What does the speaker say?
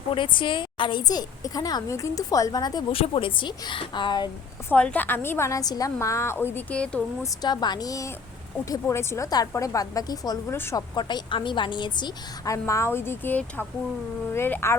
পড়েছে। আর এই যে এখানে আমিও কিন্তু ফল বানাতে বসে পড়েছি। আর ফলটা আমিই বানাচ্ছিলাম, মা ওইদিকে তরমুজটা বানিয়ে উঠে পড়েছিল, তারপরে বাদবাকি ফলগুলো সবকটাই আমি বানিয়েছি। আর মা ওইদিকে ঠাকুরের।